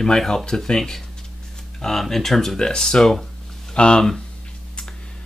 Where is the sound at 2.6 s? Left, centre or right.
Centre.